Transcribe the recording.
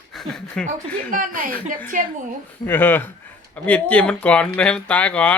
เอาจิ้มด้านไหนจะเชือดหมู เออเอามีดจิ้มมันก่อนให้มันตายก่อน